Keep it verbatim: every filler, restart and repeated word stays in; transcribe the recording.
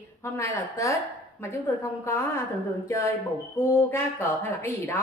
Hôm nay là Tết mà chúng tôi không có thường thường chơi bầu cua, cá cược hay là cái gì đó.